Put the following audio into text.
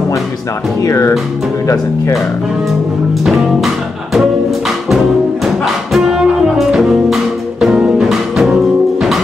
Someone who's not here, who doesn't care.